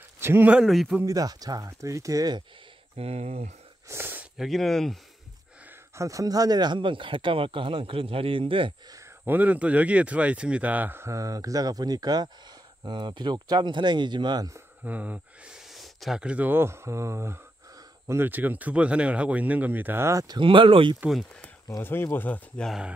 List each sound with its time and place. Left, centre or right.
0.2 s speech: right
0.7 s speech: centre
1.0 s speech: right
1.7 s speech: right
3.9 s a sound: right
4.4 s speech: centre
5.9 s speech: right
9.2 s speech: right
11.1 s speech: right
14.9 s speech: centre
15.5 s a sound: centre
16.2 s speech: centre
20.2 s speech: right
21.8 s speech: left